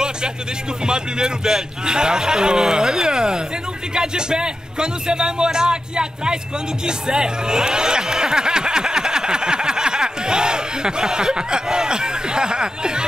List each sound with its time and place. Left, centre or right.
0.8 s a man's voice: right
6.9 s music: centre